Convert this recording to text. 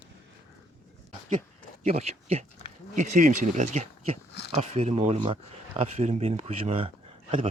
Gel. Gel bakayım. Gel. Gel seveyim seni biraz. Gel. Gel. Aferin oğluma. Aferin benim kuzuma. Hadi bak.